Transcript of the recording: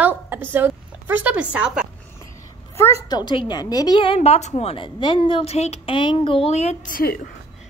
Episode. First up is South Africa. First, they'll take Namibia and Botswana. Then they'll take Angola too.